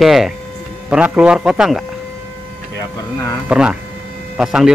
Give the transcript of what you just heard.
Oke, pernah keluar kota nggak? Ya pernah. Pernah. Pasang di